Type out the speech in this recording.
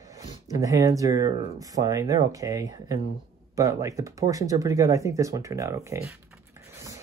And the hands are fine. They're okay. But like the proportions are pretty good. I think this one turned out okay.